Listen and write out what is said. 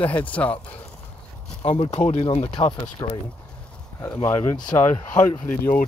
A heads up, I'm recording on the cover screen at the moment, so hopefully the audio.